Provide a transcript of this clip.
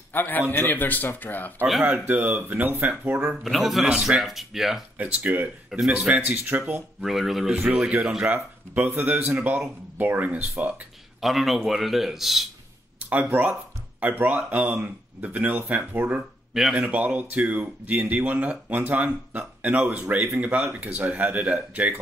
I haven't had any of their stuff draft. I've had the Vanilla Fant Porter. Vanilla Fant on draft, yeah. It's good. The Miss Fancy's Triple. Really, really, really is really good on draft. Both of those in a bottle, boring as fuck. I don't know what it is. I brought the Vanilla Fant Porter in a bottle to D&D one time, and I was raving about it because I'd had it at J.